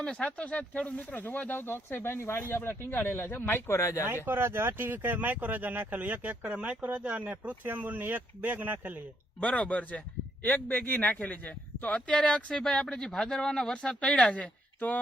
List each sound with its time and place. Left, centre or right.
0.0 s speech: centre; by 3.6 s left
3.7 s speech: left
4.0 s speech: right
9.4 s a man's voice: left
14.3 s a woman's voice: left